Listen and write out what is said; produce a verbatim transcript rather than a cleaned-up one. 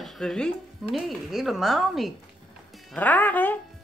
Gezien? Nee, helemaal niet. Raar, hè?